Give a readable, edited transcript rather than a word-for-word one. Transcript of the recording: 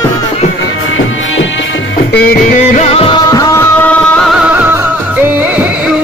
एक राधा एक।